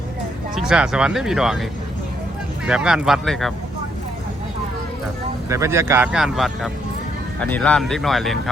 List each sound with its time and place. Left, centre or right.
0.5 s speech: centre
2.6 s speech: centre
5.5 s speech: centre